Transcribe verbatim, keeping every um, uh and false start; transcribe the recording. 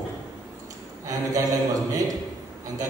And a guideline was made, and that.